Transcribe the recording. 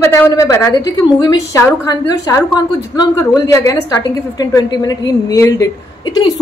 बताया उन्हें मैं बता देती हूँ कि मूवी में शाहरुख खान भी, और शाहरुख खान को जितना उनका रोल दिया गया ना स्टार्टिंग के 15-20 minute he nailed it. इतनी।